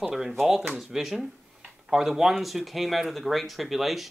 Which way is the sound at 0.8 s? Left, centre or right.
Centre.